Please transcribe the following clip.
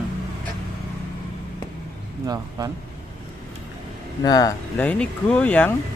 Nah kan. Nah, ini goyang.